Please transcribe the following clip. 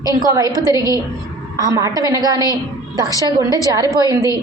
ఇంకోవైపు తిరిగి. ఆ మాట వినగానే దక్ష గుండె జారిపోయింది.